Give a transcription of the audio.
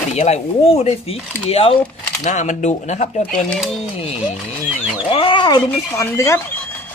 สีอะไรโอ้ได้สีเขียว หน้ามันดุนะครับ เจ้าตัวนี้ ว้าวดูมันสั่นสิครับ